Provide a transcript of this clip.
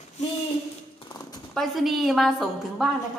มี ไปรษณีย์มาส่งถึงบ้านนะคะ